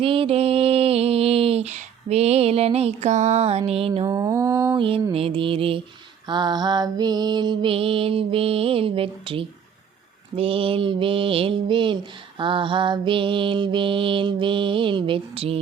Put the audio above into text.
எதிரே, வேலனை காணேனோ என்னெதிரே. ஆஹா வேல் வேல் வேல் வெற்றி வேல் வேல் வேல், ஆஹா வேல் வேல் வேல் வெற்றி.